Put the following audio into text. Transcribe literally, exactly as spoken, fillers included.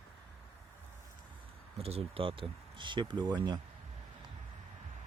Результати щеплювання.